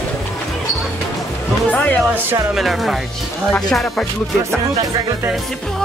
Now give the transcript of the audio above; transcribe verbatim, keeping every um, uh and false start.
Ai, elas acharam a melhor parte. Acharam a parte do Luqueta. Você tá perguntando assim, pô.